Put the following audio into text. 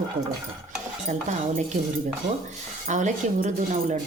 ಹುರ್ಕೊಳ್ಬೇಕು. ಸ್ವಲ್ಪ ಅವಲಕ್ಕಿ ಹುರಿಬೇಕು. ಅವಲಕ್ಕಿ ಹುರಿದು ನಾವು ಲಡ್ಡು.